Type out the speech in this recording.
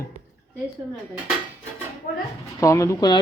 જય સોમનાથભાઈ. તો અમે દુકાન.